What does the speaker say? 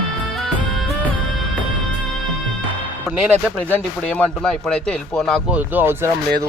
ఇప్పుడు నేనైతే ప్రెసెంట్ ఇప్పుడు ఏమంటున్నా, ఇప్పుడైతే వెళ్ళిపో, నాకు వద్దు, అవసరం లేదు.